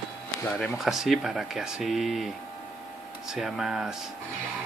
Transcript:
Lo haremos así para que así sea más.